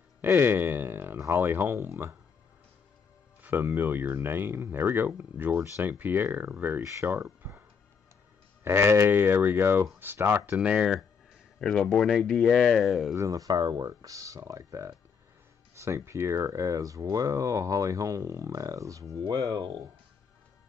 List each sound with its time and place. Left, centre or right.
0.2 s speech: right
3.4 s speech: right
6.8 s speech: right
7.1 s speech: right
8.6 s speech: right
10.5 s speech: centre
11.6 s speech: centre
13.1 s speech: right
19.2 s speech: right